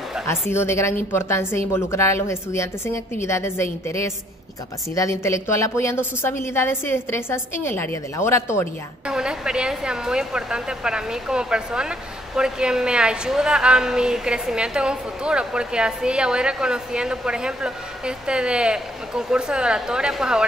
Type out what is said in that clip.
Ha sido de gran importancia involucrar a los estudiantes en actividades de interés y capacidad intelectual, apoyando sus habilidades y destrezas en el área de la oratoria. Es una experiencia muy importante para mí como persona porque me ayuda a mi crecimiento en un futuro, porque así ya voy reconociendo, por ejemplo, este de concurso de oratoria, pues ahora.